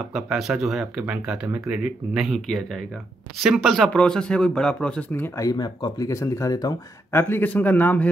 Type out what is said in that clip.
आपका पैसा जो है आपके बैंक खाते में क्रेडिट नहीं किया जाएगा। सिंपल सा प्रोसेस है, कोई बड़ा प्रोसेस नहीं है। आइए मैं आपको एप्लीकेशन दिखा देता हूँ। एप्लीकेशन का नाम है।